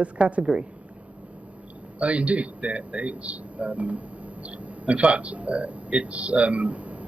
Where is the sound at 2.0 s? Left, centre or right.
Right.